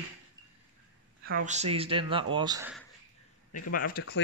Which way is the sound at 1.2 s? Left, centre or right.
Right.